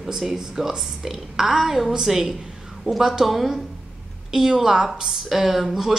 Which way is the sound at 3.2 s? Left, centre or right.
Centre.